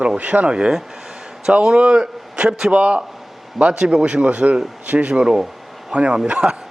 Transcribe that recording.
희한하게. 자, 오늘 캡티바 맛집에 오신 것을 진심으로 환영합니다.